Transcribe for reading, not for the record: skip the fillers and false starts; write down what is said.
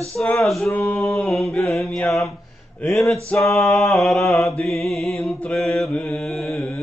Să ajung în ea, în țara dintre râuri.